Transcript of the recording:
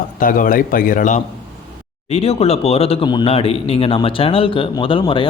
தகவலை பகிரலாம். வீடியோக்குள்ளே போகிறதுக்கு முன்னாடி நீங்கள் நம்ம சேனலுக்கு முதல் முறையாக